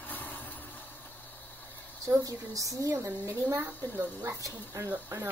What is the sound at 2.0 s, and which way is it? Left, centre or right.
Speech, right.